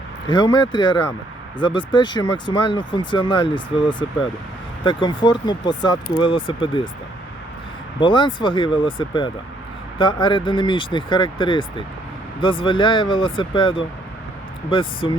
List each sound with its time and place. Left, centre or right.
0.3 s speech: centre
7.9 s speech: centre